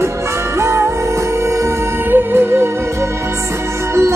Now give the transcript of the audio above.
Lights.